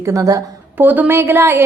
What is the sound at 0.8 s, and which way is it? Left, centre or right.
Speech, right.